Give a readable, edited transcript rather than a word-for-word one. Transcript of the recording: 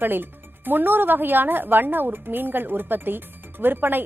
300 வகையான வண்ண மீன்கள் உற்பத்தி, விற்பனை.